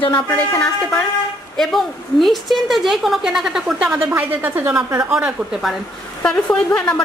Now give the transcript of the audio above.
যেন আপনারা এখানে আসতে পারেন এবং নিশ্চিন্তে যে কোনো কেনাকাটা করতে আমাদের ভাইদের কাছে যেন আপনারা অর্ডার করতে পারেন। তো আমি ফরিদ ভাইয়ের নাম্বার।